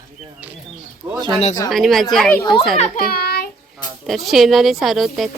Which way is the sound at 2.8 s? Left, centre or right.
Left.